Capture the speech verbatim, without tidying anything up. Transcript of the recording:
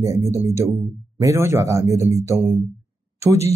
အမျိုးသမီးတဦး၊ မဲတော်ရွာကအမျိုးသမီးသုံးဦး၊ ထိုးကြီး။